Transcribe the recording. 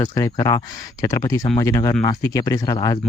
Subscribe करा. छत्रपती संभाजीनगर, नाशिक या परिसरात आज.